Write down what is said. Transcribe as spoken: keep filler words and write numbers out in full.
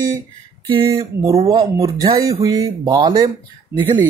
की मुरवा मुरझाई हुई बालें निकली।